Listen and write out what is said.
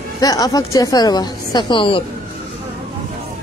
Və Afaq Cəfərova saxlanılıb.